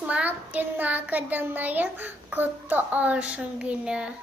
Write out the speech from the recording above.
Mart Dünya Kadınların Kutlu olsun günü.